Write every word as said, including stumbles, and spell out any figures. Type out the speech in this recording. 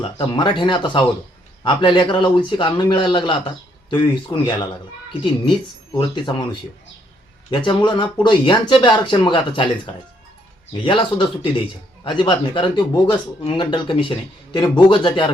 तर मराठ्याने आता सावध व्हा. आपल्या लेकराला उलशिक अन्न मिळायला लागला, आता तो हिसकून घ्यायला लागला. किती नीच वृत्तीचा मनुष्य. याच्यामुळं ना पुढं यांचे बी आरक्षण मग आता चॅलेंज करायचं, याला सुद्धा सुट्टी द्यायची अजिबात नाही, कारण ते बोगस मंडल कमिशन आहे, त्याने बोगस जाती आरक्षण.